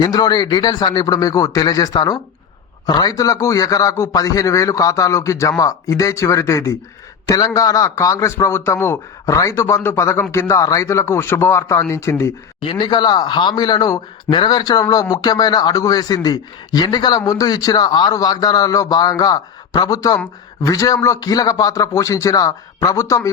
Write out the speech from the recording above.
ఇందులోని డీటెయిల్స్ అన్ని ఇప్పుడు మీకు తెలియజేస్తాను. రైతులకు ఎకరాకు 15,000 ఖాతాలోకి జమ, ఇదే చివరి తేదీ. తెలంగాణ కాంగ్రెస్ ప్రభుత్వము రైతు బంధు పథకం కింద రైతులకు శుభవార్త అందించింది. ఎన్నికల హామీలను నెరవేర్చడంలో ముఖ్యమైన అడుగు వేసింది. ఎన్నికల ముందు ఇచ్చిన 6 వాగ్దానాలలో భాగంగా ప్రభుత్వం విజయంలో కీలక పాత్ర పోషించిన ప్రభుత్వం.